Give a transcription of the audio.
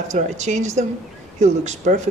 After I change them, he looks perfect.